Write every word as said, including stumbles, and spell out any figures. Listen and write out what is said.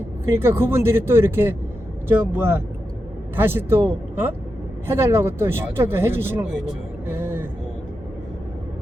그러니까 그분들이 또 이렇게 저 뭐야 다시 또 어? 해달라고 또 협조도 맞아요. 그런 거 해주시는 거고. 있죠. 예. 뭐.